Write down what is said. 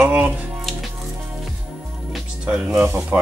It's tight enough. I'll probably